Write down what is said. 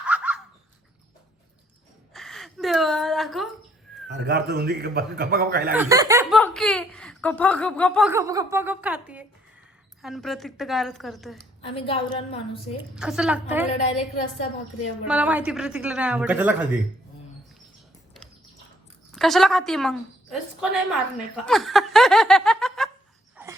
देवा, दाखव. अरे गार तर होऊन दे की गप्पा गप्पा गप्पा खायला लागली. बघ की, गप्पा गप गप्पा गप गप्पा गप खातीये आणि प्रतीक तर गारच करतोय. आम्ही गावरान माणूस आहे. कसं लागतंय? आम्हाला डायरेक्ट रस्सा भाकरी आवडते. मला माहिती, प्रतीकला नाही आवडत. कशाला खाते? कशाला खाते मग? इसको नाही मारणे का.